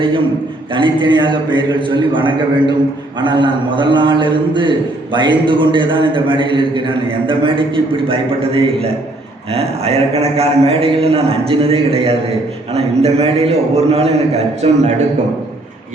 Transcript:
தனித்தனியாக பெயர்கள் சொல்லி வணங்க வேண்டும். ஆனால் நான் முதல் நாளிலிருந்து பயந்து கொண்டே தான் இந்த மேடையில் இருக்கிறேன். எந்த மேடைக்கும் இப்படி பயப்பட்டதே இல்லை. ஆயிரக்கணக்கான மேடைகளில் நான் அஞ்சினதே கிடையாது. ஆனால் இந்த மேடையில் ஒவ்வொரு நாளும் எனக்கு அச்சம் நடுக்கம்.